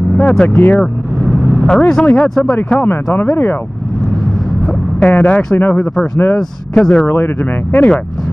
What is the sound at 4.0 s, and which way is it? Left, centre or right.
Vehicle, centre.